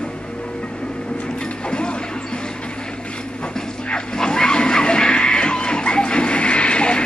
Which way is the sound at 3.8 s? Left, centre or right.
Left.